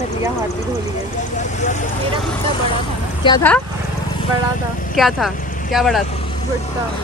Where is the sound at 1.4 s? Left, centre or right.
Left.